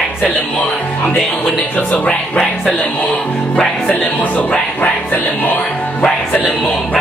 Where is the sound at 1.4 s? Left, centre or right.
Left.